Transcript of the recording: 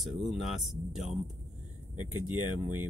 У нас dump, где мы.